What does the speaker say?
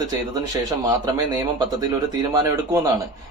ചെയ്തതിനു ശേഷം മാത്രമേ നിയമം പദ്ധതിയിൽ ഒരു തീരുമാനം എടുക്കൂന്നാണ്.